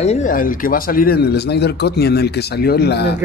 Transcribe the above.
Al que va a salir en el Snyder Cut ni en el que salió en la...